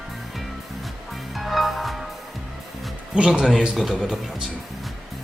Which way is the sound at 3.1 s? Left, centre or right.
Centre.